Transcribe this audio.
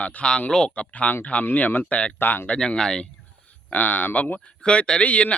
ทางโลกกับทางธรรมเนี่ยมันแตกต่างกันยังไง บางคนเคยแต่ได้ยิน